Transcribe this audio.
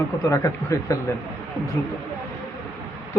কত রাকাত করে ফেললেন খুব দ্রুত। তো।